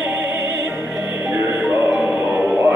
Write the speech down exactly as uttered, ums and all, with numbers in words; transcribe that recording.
Here comes the